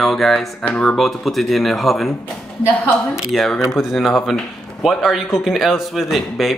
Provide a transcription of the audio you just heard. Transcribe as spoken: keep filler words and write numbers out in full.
Now guys, and we're about to put it in the oven. The oven? Yeah, we're gonna put it in the oven. What are you cooking else with it, babe?